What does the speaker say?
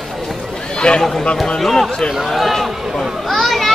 ¿Vamos a juntar con el lunes? Sí, el lunes.